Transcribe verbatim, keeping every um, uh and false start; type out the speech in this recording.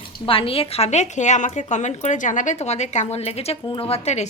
বানিয়ে খাবে, খেয়ে আমাকে কমেন্ট করে জানাবে তোমাদের কেমন লেগেছে কুমড়ো ভর্তার রেসিপি।